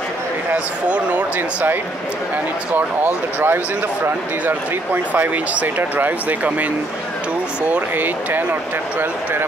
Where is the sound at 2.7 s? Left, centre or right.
Right.